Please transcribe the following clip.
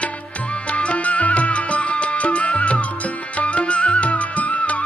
(no speech)